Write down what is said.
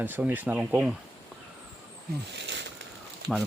Lansones na longkong.